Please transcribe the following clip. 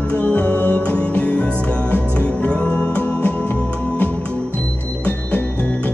The love we knew start to grow.